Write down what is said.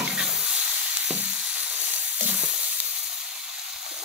(no speech)